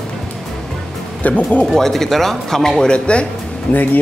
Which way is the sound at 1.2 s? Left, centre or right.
Left.